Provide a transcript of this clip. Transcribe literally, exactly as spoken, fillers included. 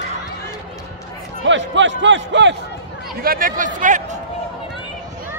Push, push, push, push. You got Nicholas switch.